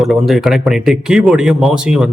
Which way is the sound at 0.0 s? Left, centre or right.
Centre.